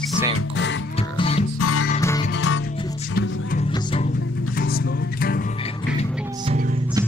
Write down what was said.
Same chord progressions.